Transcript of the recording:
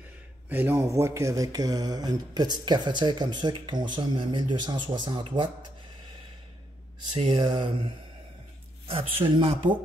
Mais là, on voit qu'avec une petite cafetière comme ça qui consomme 1260 watts, c'est absolument pas.